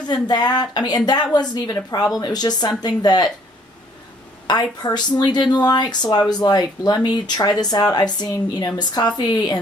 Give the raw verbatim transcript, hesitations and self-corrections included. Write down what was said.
Than that, I mean, and that wasn't even a problem. It was just something that I personally didn't like, so I was like, let me try this out. I've seen, you know, Miss Coffee and